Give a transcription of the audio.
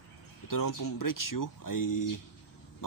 Ito naman pong brake shoe ay